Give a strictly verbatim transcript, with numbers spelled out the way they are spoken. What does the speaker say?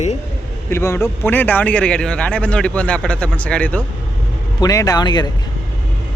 ಇಲ್ಲಿ ಬಂದ್ಬಿಟ್ಟು ಪುಣೆ ದಾವಣಗೆರೆ ಗಾಡಿ, ರಾಣೆಬೆನ್ನೂರು ಡಿಪೋ ಒಂದು ಆಪಡತ್ತ ಫ್ರೆಂಡ್ಸ್ ಗಾಡಿ ಇದು, ಪುಣೆ ದಾವಣಗೆರೆ.